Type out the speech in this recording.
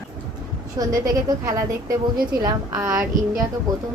সন্ধ্যে থেকে তো খেলা দেখতে বসেছিলাম, আর ইন্ডিয়াকে প্রথম।